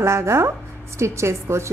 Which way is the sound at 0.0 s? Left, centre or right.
Right.